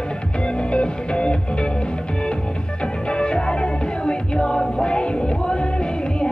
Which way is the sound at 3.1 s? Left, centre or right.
Left.